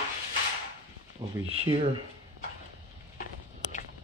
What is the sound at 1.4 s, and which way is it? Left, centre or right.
Speech, right.